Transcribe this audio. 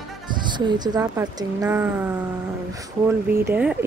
So இதுதான் பார்த்திங்கன்னா whole வீடு.